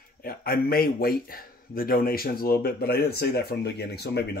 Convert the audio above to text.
I may wait the donations a little bit, but I didn't say that from the beginning, so maybe not.